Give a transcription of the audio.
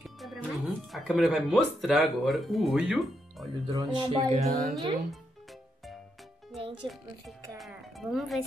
Uhum. A câmera vai mostrar agora o olho. Olha o drone Uma chegando. Bolinha. Gente, vai ficar... Vamos ver.